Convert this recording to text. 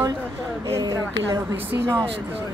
Que los vecinos.